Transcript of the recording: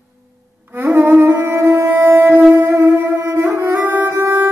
(no speech)